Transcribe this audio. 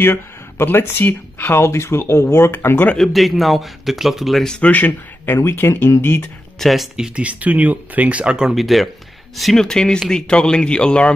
Here, but let's see how this will all work. I'm gonna update now the clock to the latest version, and we can indeed test if these two new things are gonna be there. Simultaneously toggling the alarm.